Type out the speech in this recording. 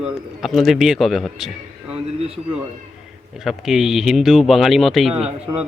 আপনাদের বিয়ে কবে হচ্ছে? আমাদের বিয়ে শুক্রবারে। এসব কি হিন্দু বাঙালি মতেই? হ্যাঁ, সনাতন।